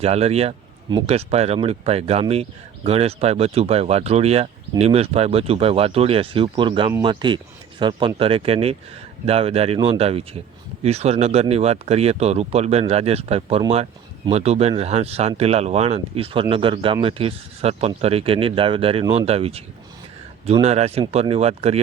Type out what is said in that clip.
ઝાલરિયા, મુકેશભાઈ રમણીકભાઈ ગામી, ગણેશભાઈ બચુભાઈ વાધરોડિયા, નિમેશભાઈ બચુભાઈ વાધરોડિયા શિવપુર ગામમાંથી સરપંચ તરીકેની દાવેદારી નોંધાવી છે. ઈશ્વરનગરની વાત કરીએ તો રૂપલબેન રાજેશભાઈ પરમાર, મધુબેન શાંતિલાલ વાણંદ ઈશ્વરનગર ગામેથી સરપંચ તરીકેની દાવેદારી નોંધાવી છે. જૂના રાયસિંગપરની વાત કરીએ.